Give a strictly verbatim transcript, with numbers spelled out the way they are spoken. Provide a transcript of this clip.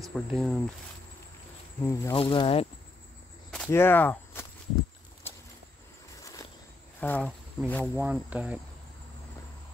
We're doomed. You know that? Yeah. How me I want that.